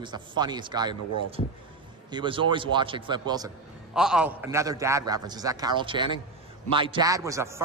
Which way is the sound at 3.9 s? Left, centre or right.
Centre.